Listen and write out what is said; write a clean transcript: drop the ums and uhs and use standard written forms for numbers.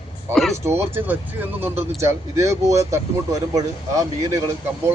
അവർ store ചെയ്ത് വെച്ച് എന്നുണ്ടെന്ന് വെച്ചാൽ ഇതേപോലെ തട്ടുമുട്ട് വരുമ്പോൾ ആ മീനുകൾ കമ്പോള.